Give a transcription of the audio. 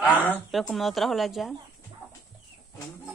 Pero como no trajo la llave.